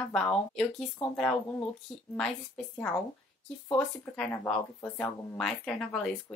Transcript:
Carnaval. Eu quis comprar algum look mais especial, que fosse pro carnaval, que fosse algo mais carnavalesco.